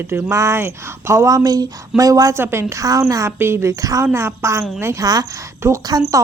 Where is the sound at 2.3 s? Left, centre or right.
Right.